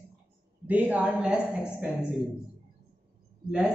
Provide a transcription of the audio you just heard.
They are less expensive. Less.